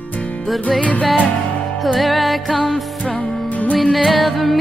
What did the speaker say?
But way back where I come from, we never.